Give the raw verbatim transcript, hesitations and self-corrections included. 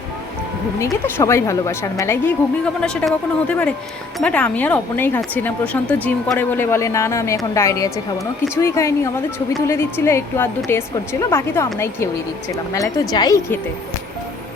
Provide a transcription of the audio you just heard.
ঘুগনি খেতে সবাই ভালোবাসে, আর মেলায় গিয়ে ঘুগনি খাবো না সেটা কখনো হতে পারে? বাট আমি আর অপর্ণাই খাচ্ছি না। প্রশান্ত জিম করে বলে বলে না না আমি এখন ডায়েরি আছে খাবো না, কিছুই খাইনি। আমাদের ছবি তুলে দিচ্ছিলো, একটু আধটু টেস্ট করছিলো, বাকি তো আমরাই খেয়ে উড়িয়ে দিচ্ছিলাম। মেলায় তো যাই খেতে।